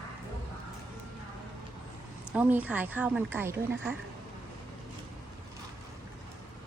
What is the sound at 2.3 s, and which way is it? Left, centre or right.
Speech, centre.